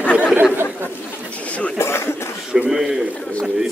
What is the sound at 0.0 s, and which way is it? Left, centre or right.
Chatter, left.